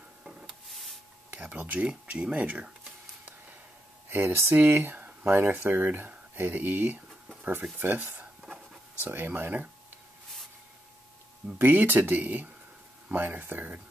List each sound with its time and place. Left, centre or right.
1.8 s speech: right
4.1 s speech: right
5.5 s speech: right
11.5 s speech: right